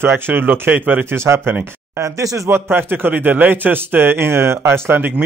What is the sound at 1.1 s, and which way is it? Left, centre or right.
Speech, right.